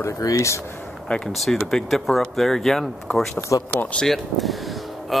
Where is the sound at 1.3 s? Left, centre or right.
Centre.